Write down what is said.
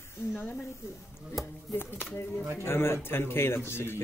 No de manipular. I'm at 10K, that's 6K.